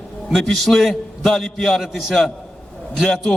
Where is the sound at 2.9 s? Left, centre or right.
Centre.